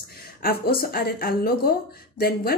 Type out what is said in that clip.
I've also added a logo. Then when